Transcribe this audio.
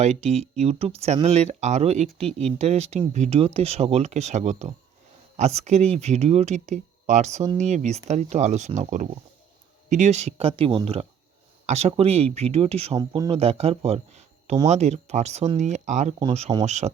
YT YouTube চ্যানেলের আরও একটি ইন্টারেস্টিং ভিডিওতে সকলকে স্বাগত। আজকের এই ভিডিওটিতে পার্সন নিয়ে বিস্তারিত আলোচনা করব। প্রিয় শিক্ষার্থী বন্ধুরা, আশা করি এই ভিডিওটি সম্পূর্ণ দেখার পর তোমাদের পার্সন নিয়ে আর কোনো সমস্যা।